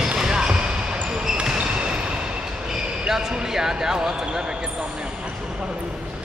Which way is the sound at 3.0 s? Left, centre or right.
Centre.